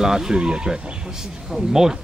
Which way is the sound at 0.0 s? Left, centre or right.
Centre.